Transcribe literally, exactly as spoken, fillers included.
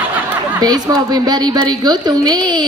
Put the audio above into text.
Baseball been very, very good to me.